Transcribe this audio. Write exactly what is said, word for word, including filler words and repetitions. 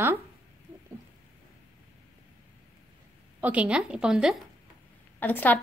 ஓகேங்க, இப்போ வந்து அதுக்கு ஸ்டார்ட்.